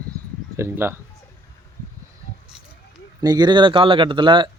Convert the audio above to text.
சரிங்களா? இன்றைக்கி இருக்கிற காலகட்டத்தில்.